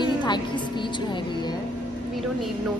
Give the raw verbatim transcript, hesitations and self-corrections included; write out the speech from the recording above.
Thank you speech रह गई है। We don't need no.